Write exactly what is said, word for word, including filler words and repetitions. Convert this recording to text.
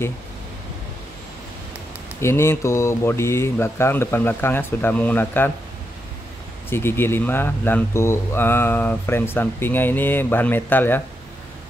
Ini untuk bodi belakang, depan belakang ya, sudah menggunakan C G G lima, dan untuk uh, frame sampingnya ini bahan metal ya.